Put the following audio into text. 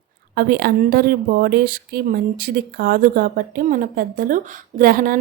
అవి అందరి బాడీస్కి మంచిది కాదు కాబట్టి మన పెద్దలు గ్రహణాన్ని.